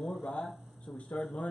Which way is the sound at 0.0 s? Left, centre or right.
Centre.